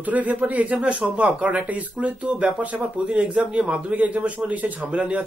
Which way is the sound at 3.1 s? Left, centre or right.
Centre.